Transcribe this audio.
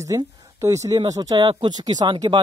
दिन, तो इसलिए मैं सोचा यार कुछ किसान की बात।